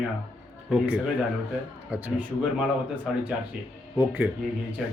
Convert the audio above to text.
हे सगळं झालं होतं. आणि शुगर मला होतं 450. हे घ्यायच्या.